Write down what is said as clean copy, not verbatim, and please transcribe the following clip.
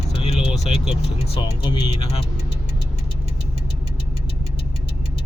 ไซส์โลไซส์เกือบถึง2ก็มีนะครับ